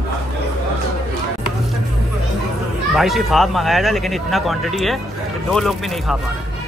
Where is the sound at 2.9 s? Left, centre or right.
Centre.